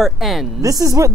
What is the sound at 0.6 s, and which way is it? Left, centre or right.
Speech, right.